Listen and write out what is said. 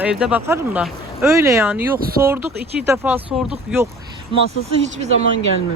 Evde bakarım da. Öyle yani, yok, sorduk, iki defa sorduk, yok. Masası hiçbir zaman gelmedi.